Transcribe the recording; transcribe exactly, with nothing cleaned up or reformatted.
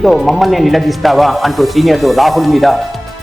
మమ్మల్ని నిలదీస్తావా అంటూ సీనియర్లు రాహుల్ మీద.